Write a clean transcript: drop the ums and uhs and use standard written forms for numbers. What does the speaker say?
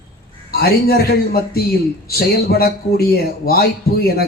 அறிஞர்கள் மத்தியில் செயல்படக்கூடிய வாய்ப்பு எனக்கு.